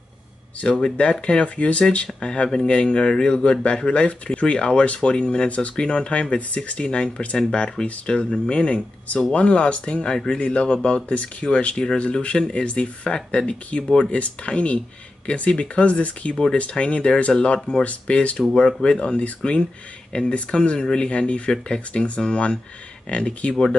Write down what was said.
So with that kind of usage, I have been getting a real good battery life, 3 hours 14 minutes of screen on time with 69% battery still remaining. So one last thing I really love about this QHD resolution is the fact that the keyboard is tiny. You can see because this keyboard is tiny, there is a lot more space to work with on the screen, and this comes in really handy if you're texting someone, and the keyboard